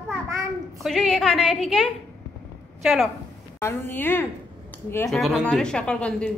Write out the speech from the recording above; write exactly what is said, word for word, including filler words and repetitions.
खुशी ये खाना है, ठीक है? चलो आलू नहीं है, ये है हमारे शकरकंदी।